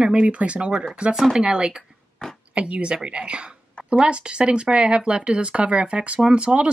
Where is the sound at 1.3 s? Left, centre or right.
Right.